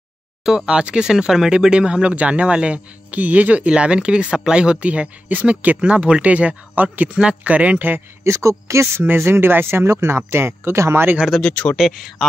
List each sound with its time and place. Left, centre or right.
0.4 s speech: centre
8.2 s speech: right
9.0 s speech: right
11.1 s speech: centre
11.4 s speech: centre
11.7 s speech: centre